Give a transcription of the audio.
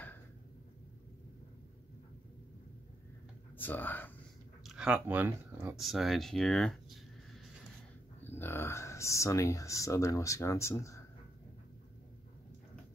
It's a hot one outside here in sunny southern Wisconsin.